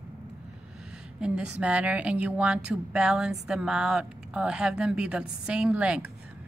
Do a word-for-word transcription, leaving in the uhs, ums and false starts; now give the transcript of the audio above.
In this manner, and you want to balance them out, uh, have them be the same length.